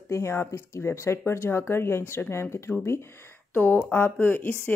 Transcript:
हैं आप इसकी वेबसाइट पर जाकर या इंस्टाग्राम के थ्रू भी। तो आप इस।